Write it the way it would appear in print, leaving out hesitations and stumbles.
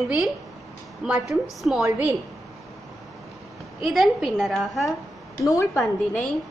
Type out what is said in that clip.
Wheel மற்றும் small wheel. இதன் பின்னராக நூல் பந்தினை